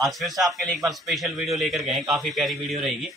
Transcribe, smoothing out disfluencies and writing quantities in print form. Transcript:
आज फिर से आपके लिए एक बार स्पेशल वीडियो लेकर गए हैं, काफी प्यारी वीडियो रहेगी।